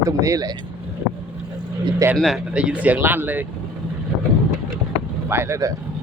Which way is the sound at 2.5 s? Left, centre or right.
Centre.